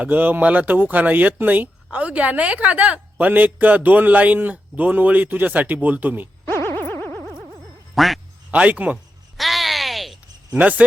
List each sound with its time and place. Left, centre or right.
0.0 s speech: right
6.7 s boing: left
7.9 s speech: centre
8.4 s a man's voice: centre
9.4 s a sound: centre
10.5 s speech: right